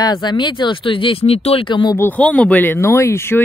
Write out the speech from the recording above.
Я заметила, что здесь не только mobile home ы были, но еще